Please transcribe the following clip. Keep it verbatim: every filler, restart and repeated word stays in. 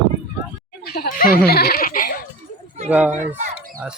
Guys.